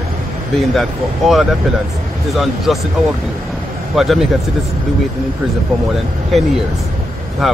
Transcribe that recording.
Being that for all of the appellants, it is unjust in our view for a Jamaican citizen to be waiting in prison for more than 10 years to have.